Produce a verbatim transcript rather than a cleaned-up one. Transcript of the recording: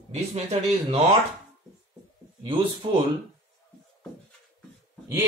This method is not useful.